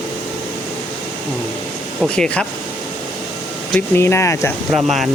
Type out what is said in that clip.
โอเคครับ คลิปนี้น่าจะประมาณ